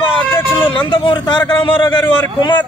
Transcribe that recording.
అధ్యక్షులు నందమూరి తారక రామారావు గారు వారి కుమార్తె.